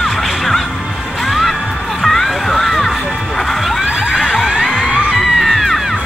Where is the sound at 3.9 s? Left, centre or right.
Centre.